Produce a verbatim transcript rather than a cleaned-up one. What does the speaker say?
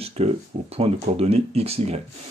Jusqu'au point de coordonnées x, y.